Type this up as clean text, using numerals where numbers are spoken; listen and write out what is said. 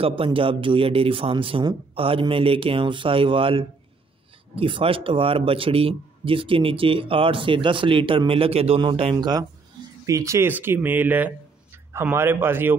का Punjab Zoya dairy farm से हूँ। आज मैं लेके आया हूँ साहिवाल की फर्स्ट वार बछड़ी, जिसके नीचे 8 से 10 लीटर मिल्क है दोनों टाइम का। पीछे इसकी मेल है। हमारे पास ये।